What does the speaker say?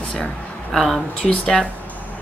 Two-step.